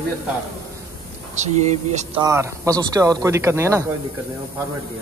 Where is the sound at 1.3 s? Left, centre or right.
Right.